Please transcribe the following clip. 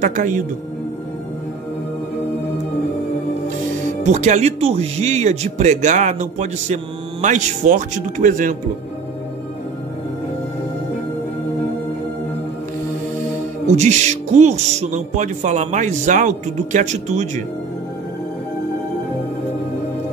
Está caído. Porque a liturgia de pregar não pode ser mais forte do que o exemplo. O discurso não pode falar mais alto do que a atitude.